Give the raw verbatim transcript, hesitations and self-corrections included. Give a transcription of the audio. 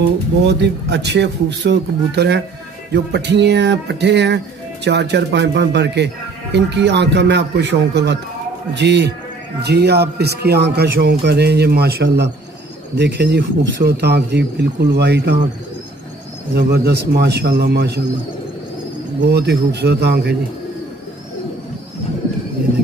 बहुत ही अच्छे खूबसूरत कबूतर हैं, जो पट्ठिए हैं, पट्ठे हैं, चार चार पाँच पाँच भर के। इनकी आंख का मैं आपको शौक करवाता हूँ। जी जी आप इसकी आंख का शौक कर रहे हैं ये माशाल्लाह। देखें जी खूबसूरत आंख जी, बिल्कुल वाइट आंख, ज़बरदस्त माशाल्लाह माशाल्लाह, बहुत ही खूबसूरत आंख है जी। ये।